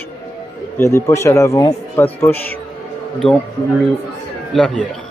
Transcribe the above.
Il y a des poches à l'avant, pas de poche dans l'arrière.